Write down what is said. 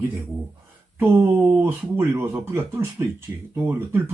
되고 또 수국을 이루어서 뿌리가 뜰 수도 있지. 또 우리가 뜰.